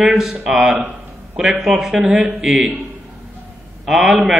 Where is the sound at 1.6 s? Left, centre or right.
Centre.